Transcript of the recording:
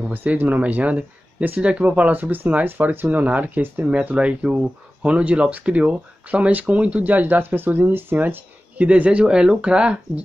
Com vocês, meu nome é Jander. Nesse vídeo aqui eu vou falar sobre os sinais Forex Milionário, que é esse método aí que o Ronald Lopes criou, principalmente com o intuito de ajudar as pessoas iniciantes que desejam lucrar.